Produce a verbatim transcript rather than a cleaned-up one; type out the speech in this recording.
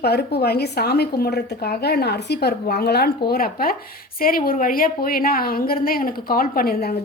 பருப்பு வாங்கி சாமி கும்பிட்றதுக்காக நான் அரிசி பருப்பு வாங்கலான்னு போகிறப்ப, சரி ஒரு வழியாக போய், ஏன்னா அங்கேருந்தே எனக்கு கால் பண்ணியிருந்தாங்க.